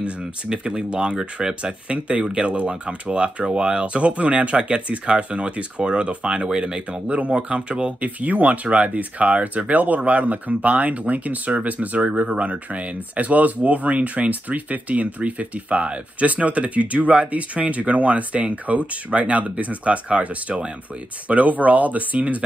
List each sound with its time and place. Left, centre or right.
0.2 s speech: centre; by 22.4 s right